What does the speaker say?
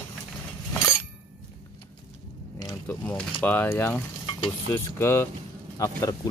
Ini untuk mompa yang khusus ke aftercooler.